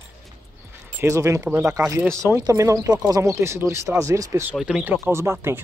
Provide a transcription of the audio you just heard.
Resolvendo o problema da caixa de direção e também não trocar os amortecedores traseiros, pessoal, e também trocar os batentes.